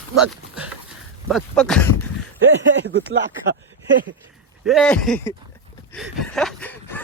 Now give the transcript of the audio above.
बघ बघ बघ, ए, गुतला का? ए.